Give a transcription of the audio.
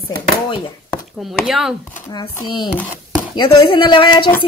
Cebolla. Como yo. Así. Y otro dice, no le vaya a echar.